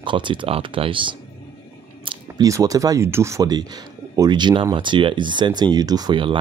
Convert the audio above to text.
Cut it out, guys. Please, whatever you do for the original material is the same thing you do for your